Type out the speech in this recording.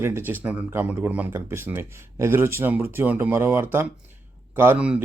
రెడ్డి చేసినటువంటి కామెంట్ కూడా మనకు కనిపిస్తుంది. ఎదురొచ్చిన మృత్యు అంటూ మరో వార్త. కారు నుండి.